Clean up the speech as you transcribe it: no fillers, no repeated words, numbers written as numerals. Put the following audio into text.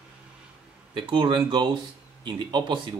The current goes in the opposite